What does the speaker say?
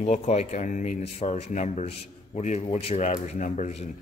Look like? I mean, as far as numbers, what's your average numbers and